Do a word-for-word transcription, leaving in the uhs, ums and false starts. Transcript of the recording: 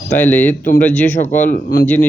তাইলে তোমরা যে সকল জিনিস।